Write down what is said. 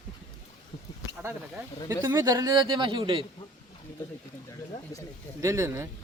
ते तुम्ही धरले जाते माशी कुठे दिले ना?